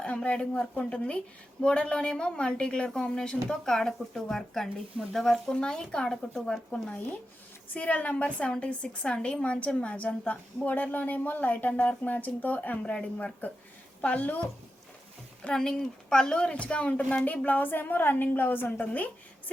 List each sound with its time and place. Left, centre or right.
0.0 s a woman's voice: centre
6.8 s a woman's voice: left
15.4 s a woman's voice: centre